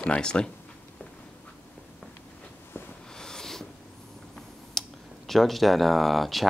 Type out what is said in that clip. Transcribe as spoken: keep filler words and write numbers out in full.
Nicely. Judged at uh,